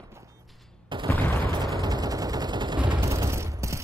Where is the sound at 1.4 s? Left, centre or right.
Centre.